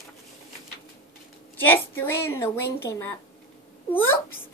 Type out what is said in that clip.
Just when the wind came up. Whoops!